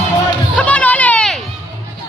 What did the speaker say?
Come on, Ollie!